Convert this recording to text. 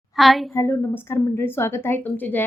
हाय, hello, नमस्कार मंडळी, स्वागत आहे तुमचे जया.